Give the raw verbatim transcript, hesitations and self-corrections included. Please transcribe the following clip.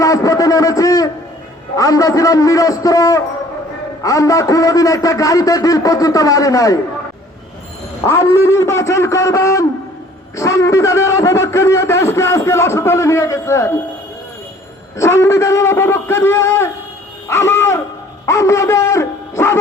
রাজপথে নেমেছি, আমরা ছিলাম নিরস্ত্র, আমরা কোনোদিন একটা গাড়িতে ঢিল পর্যন্ত মারি নাই। আপনি নির্বাচন করবেন, সংবিধানের অপপক্ষ নিয়ে দেশকে আজকে রসতলে নিয়ে গেছেন। সংবিধানের অপপক্ষ নিয়ে আমার আমাদের।